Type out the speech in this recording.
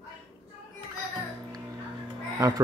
After